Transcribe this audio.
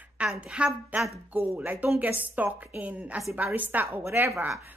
And have that goal. Like, don't get stuck in as a barista or whatever.